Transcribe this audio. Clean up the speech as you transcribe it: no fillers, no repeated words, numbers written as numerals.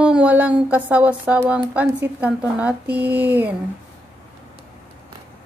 Walang kasawa-sawang pansit canton natin.